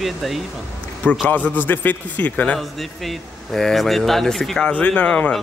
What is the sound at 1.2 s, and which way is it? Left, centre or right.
A man's voice, left.